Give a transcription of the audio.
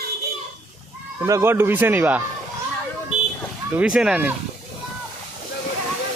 তোমরা ঘর ডুবিছে নি বা? ডুবিছে না নি?